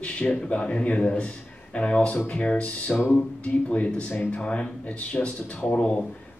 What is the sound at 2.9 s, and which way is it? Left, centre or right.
Music, left.